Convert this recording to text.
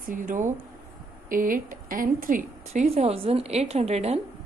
0, 8 and 3, 3800 and.